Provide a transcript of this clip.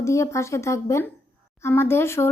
দিয়ে পাশে থাকবেন। আমাদের শোল।